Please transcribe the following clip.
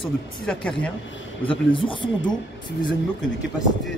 Sorte de petits acariens, on les appelle les oursons d'eau. C'est des animaux qui ont des capacités